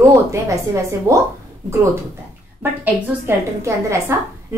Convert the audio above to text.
होते हैं वैसे वैसे वो ग्रोथ होता है। बट एक्सोस्केलेटन के अंदर ऐसा।